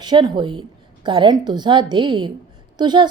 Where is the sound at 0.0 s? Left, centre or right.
Centre.